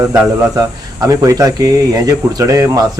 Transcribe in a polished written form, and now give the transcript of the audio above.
धाडलेलो आसा. आमी पळयता की हें जे कुडचडे.